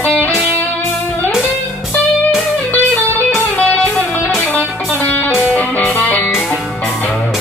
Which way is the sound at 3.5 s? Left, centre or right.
Left.